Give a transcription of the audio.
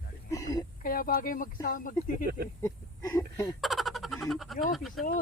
Kaya bagay magsama magdikit eh. Yo, peace.